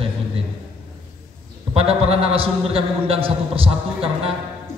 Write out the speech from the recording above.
Saifuddin. Kepada para narasumber kami undang satu persatu karena